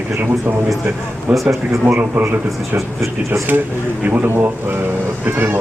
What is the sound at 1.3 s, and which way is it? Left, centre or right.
Speech, centre.